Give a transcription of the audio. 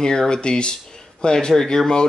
Here with these planetary gear motors.